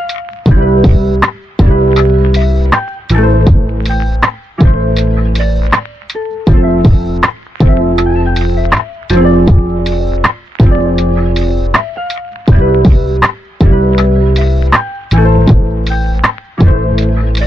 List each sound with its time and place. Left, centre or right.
0.0 s music: centre